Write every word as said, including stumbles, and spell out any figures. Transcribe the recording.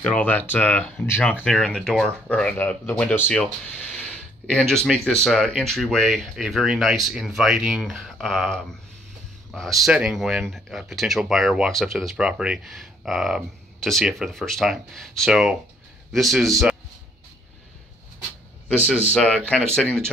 Got all that uh, junk there in the door or the, the window seal, and just make this uh, entryway a very nice, inviting um, uh, setting when a potential buyer walks up to this property um, to see it for the first time. So this is uh, this is uh, kind of setting the tone.